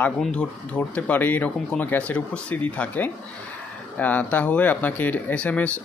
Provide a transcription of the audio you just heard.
আগুন ধরতে পারে এরকম কোনো গ্যাসের উপস্থিতি থাকে, তাহলে আপনাকে SMS।